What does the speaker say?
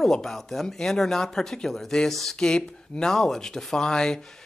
About them and are not particular. They escape knowledge, defy